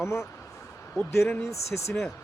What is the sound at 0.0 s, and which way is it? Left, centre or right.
Speech, left.